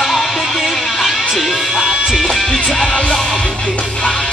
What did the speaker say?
Bikin haji, haji, bicara lo bikin.